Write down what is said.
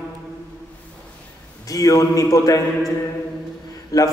Dio Onnipotente, la